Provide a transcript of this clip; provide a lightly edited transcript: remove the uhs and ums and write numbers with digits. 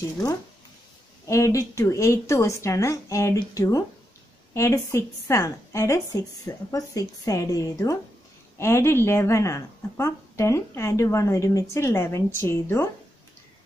ചെയ്തു. Add 2, eighth question ആണ്. Add 2, add 6 ആണ്. ആഡ് 6, അപ്പോൾ 6 ആഡ് ചെയ്തു. ആഡ് 11 ആണ്. അപ്പോൾ 10 ആൻഡ് 1 ഒരുമിച്ച് 11 ചെയ്തു.